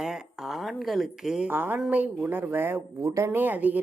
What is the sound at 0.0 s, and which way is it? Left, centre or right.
Speech, centre.